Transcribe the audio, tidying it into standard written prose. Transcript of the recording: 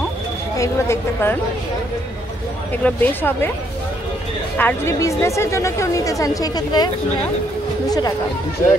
এগুলো দেখতে পারেন, এগুলো বেশ হবে। আর যদি বিজনেসের জন্য কেউ নিতে চান সেই ক্ষেত্রে 200 টাকা।